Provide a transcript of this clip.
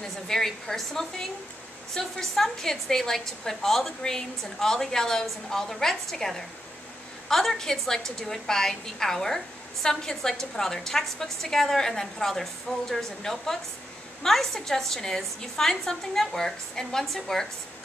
Is a very personal thing. So for some kids, they like to put all the greens and all the yellows and all the reds together. Other kids like to do it by the hour. Some kids like to put all their textbooks together and then put all their folders and notebooks. My suggestion is you find something that works, and once it works,